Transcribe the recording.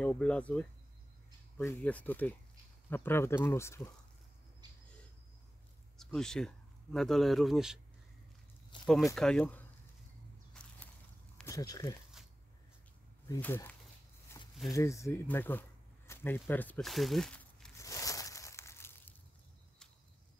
Oblazły, bo ich jest tutaj naprawdę mnóstwo. Spójrzcie, na dole również pomykają. Troszeczkę wyjdę wyżej z innej perspektywy.